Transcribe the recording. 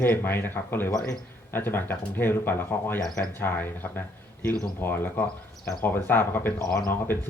ทพไหมนะครับ ก็เลยว่าเอ๊ะน่าจะมาจากกรุงเทพหรือเปล่าแล้วเขาก็ขยายแฟรนไชส์นะครับนะที่อุทุมพรแล้วก็แต่พอไปทราบมันก็เป็นอ๋อน้องเขาเป็น